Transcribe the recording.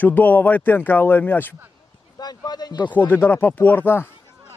Чудово Войтенка, але м'яч доходить до Рапопорта.